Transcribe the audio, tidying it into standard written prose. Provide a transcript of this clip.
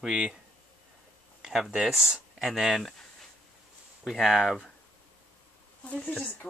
We have this, and then we have What if you just